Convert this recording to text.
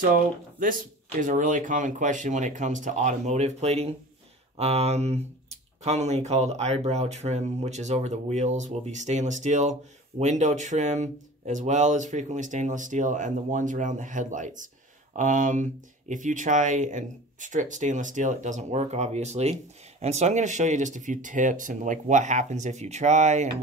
So this is a really common question when it comes to automotive plating. Commonly called eyebrow trim, which is over the wheels, will be stainless steel. Window trim, as well as frequently stainless steel, and the ones around the headlights. If you try and strip stainless steel, it doesn't work, obviously. And so I'm going to show you just a few tips and like what happens if you try and